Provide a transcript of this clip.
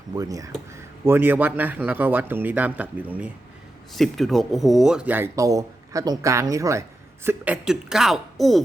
เวอร์เนีย เวอร์เนียวัดนะ แล้วก็วัดตรงนี้ด้ามจับอยู่ตรงนี้ 10.6 โอ้โห ใหญ่โต ถ้าตรงกลางนี้เท่าไหร่ 11.9 อู้